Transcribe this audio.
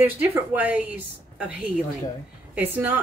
There's different ways of healing. Okay. It's not.